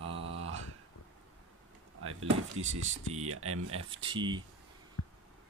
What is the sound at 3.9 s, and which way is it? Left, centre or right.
Speech, centre.